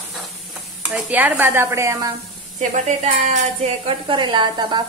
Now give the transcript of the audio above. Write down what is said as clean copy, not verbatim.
હવે ત્યારબાદ આપણે એમાં જે બટેટા જે કટ કરેલા હતા.